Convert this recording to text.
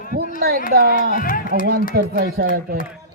पुन्हा एकदा अवांतरचा इशारा येतोय.